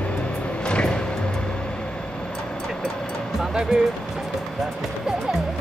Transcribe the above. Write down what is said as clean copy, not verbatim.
Santai, Bib.